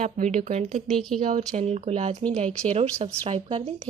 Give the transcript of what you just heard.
आप वीडियो को एंड तक देखिएगा और चैनल को लाजमी लाइक, शेयर और सब्सक्राइब कर दें।